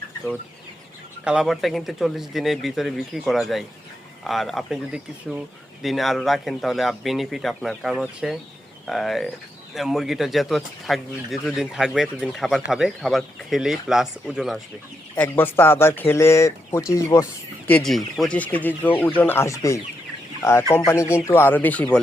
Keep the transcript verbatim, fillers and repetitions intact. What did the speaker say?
তো কালাবারটা কিন্তু চল্লিশ দিনের ভিতরে বিক্রি করা যায়। আর আপনি যদি কিছু দিন আরও রাখেন তাহলে বেনিফিট আপনার, কারণ হচ্ছে মুরগিটা যত থাকবে, যতদিন থাকবে এতদিন খাবার খাবে, খাবার খেলেই প্লাস ওজন আসবে। এক বস্তা আদার খেলে পঁচিশ বস কেজি পঁচিশ কেজি তো ওজন আসবেই। আর কোম্পানি কিন্তু আরও বেশি বলে।